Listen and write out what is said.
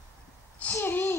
Chérie.